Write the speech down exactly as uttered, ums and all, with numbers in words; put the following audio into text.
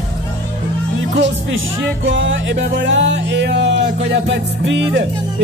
Du coup, on se fait chier quoi, et ben voilà, et euh, quand il n'y a pas de speed.